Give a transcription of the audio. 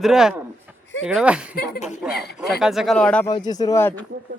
इकडे बघ, सकाळ सकाळ वडापावची सुरुवात.